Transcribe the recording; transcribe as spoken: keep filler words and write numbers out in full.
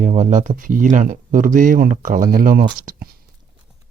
വല്ലാത്ത ഫീലാണ്, വെറുതെ കൊണ്ട് കളഞ്ഞല്ലോ എന്ന് ഓർത്തിട്ട്.